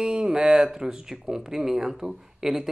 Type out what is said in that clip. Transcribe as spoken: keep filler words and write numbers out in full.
metros de comprimento, ele tem